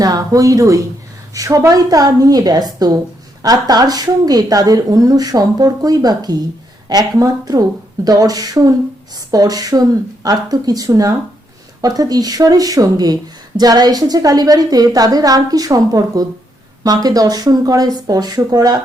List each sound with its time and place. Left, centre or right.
0.0 s speech: right